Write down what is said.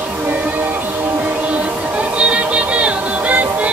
もう少しだけ手を伸ばして。